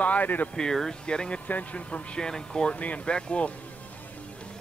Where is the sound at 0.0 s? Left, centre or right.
Left.